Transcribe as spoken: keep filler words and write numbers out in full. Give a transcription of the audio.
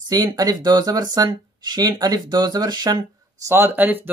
Scene अलिफ दो ज़बर सन, शीन अलिफ दो ज़बर शन, साद अलिफ।